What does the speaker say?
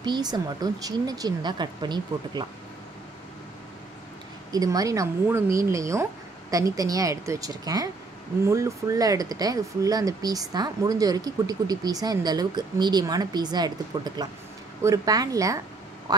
பீஸை மட்டும் சின்ன சின்னதாக கட் பண்ணி போட்டுக்கலாம். இது மாதிரி நான் 3 மீன்லையும் தனித்தனியாக எடுத்து வச்சுருக்கேன். முள் ஃபுல்லாக எடுத்துட்டேன். இது ஃபுல்லாக அந்த பீஸ் தான். முடிஞ்ச வரைக்கும் குட்டி குட்டி பீஸாக இந்த அளவுக்கு மீடியமான பீஸாக எடுத்து போட்டுக்கலாம். ஒரு பேனில்